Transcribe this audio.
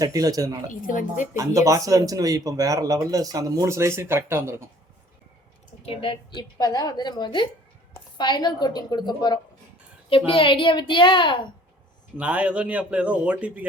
சட்டியில் வச்சதுனால. இது வந்து அந்த பாக்ஸ்ல இருந்துச்சுன்னு வை, இப்போ வேற லெவல்ல அந்த மூணு ஸ்லைஸுக்கு கரெக்டாக வந்திருக்கும். Okay, ton. இப்போதான் வந்து நம்ம வந்து ஃபைனல் கோட்டிங் கொடுக்க போறோம். எப்படி ஐடியா பத்தியா? நான் ஏதோ நீ அப்பல ஏதோ ஓடிபி.